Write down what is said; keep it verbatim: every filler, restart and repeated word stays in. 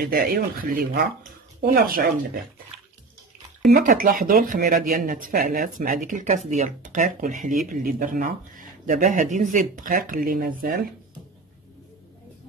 غذائي ونخليوها ونرجعوا من بعد. كما كتلاحظوا الخميره ديالنا تفاعلات مع ديك الكاس ديال الدقيق والحليب اللي درنا. دابا هادي نزيد الدقيق اللي مازال.